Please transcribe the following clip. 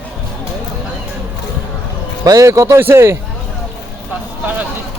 ভাই কত হয়েছে?